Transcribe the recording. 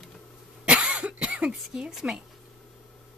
Excuse me.